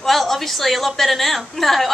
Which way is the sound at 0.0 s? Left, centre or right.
Centre.